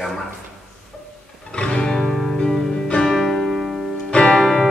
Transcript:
Aman.